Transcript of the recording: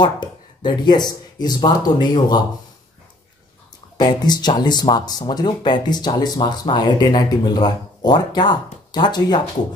That yes, इस बार तो नहीं होगा। 35-40 मार्क्स, समझ रहे हो, 35-40 मार्क्स में IIT NIT मिल रहा है, और क्या क्या चाहिए आपको।